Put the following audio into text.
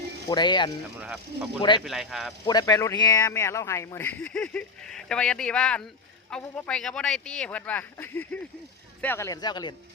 ผู้ใดอัน ขอบคุณครับ ขอบคุณ ผู้ใด แม่พิไลครับ ผู้ใดไปรถแห่แม่เราให้มื้อนี้ จะไปเอ็ดดี้ว่าอันเอาผู้บ่ไปก็บ่ได้ตี้เพิ่นว่า แซวกันเล่นแซวกันเล่น